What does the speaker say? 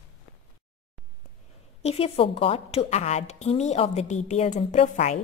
If you forgot to add any of the details in profile,